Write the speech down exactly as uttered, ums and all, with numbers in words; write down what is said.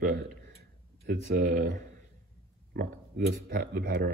But it's uh, my, this the pattern.